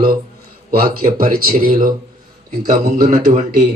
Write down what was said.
వాక్య పరిచర్యలో ఇంకా ముందున్నటువంటి.